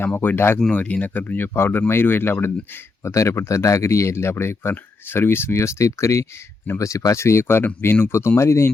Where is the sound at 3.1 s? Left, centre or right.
Left.